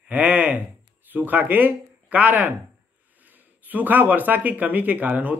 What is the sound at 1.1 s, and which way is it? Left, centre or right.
Speech, right.